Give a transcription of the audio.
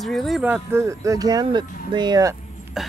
Really about the.